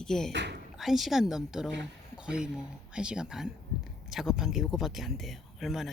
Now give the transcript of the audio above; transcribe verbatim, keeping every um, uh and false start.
이게 한 시간 넘도록 거의 뭐 한 시간 반 작업한 게 요거밖에 안 돼요. 얼마나.